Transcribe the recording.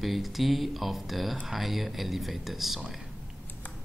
Of the higher elevated soil.